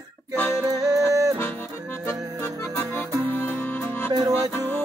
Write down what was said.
Quererte, pero ayúdame.